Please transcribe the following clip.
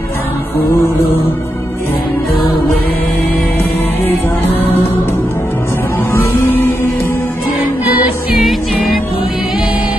糖葫芦甜的味道，一天的矢志不渝。